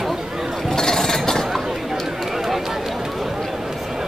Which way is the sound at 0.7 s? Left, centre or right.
Centre.